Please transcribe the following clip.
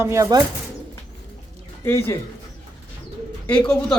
আমি আবার এই যে এই কবুতর।